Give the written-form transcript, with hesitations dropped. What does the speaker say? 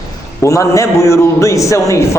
Ona ne buyuruldu ise onu ifade.